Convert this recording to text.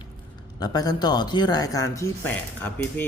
แล้วไปกันต่อที่รายการที่ 8 ครับพี่